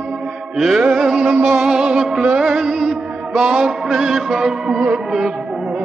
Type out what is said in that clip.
Eenmaal klein, waar vrygekooptes woon.